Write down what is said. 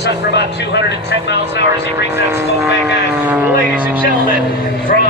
For about 210 miles an hour as he brings that smoke back on. Ladies and gentlemen, from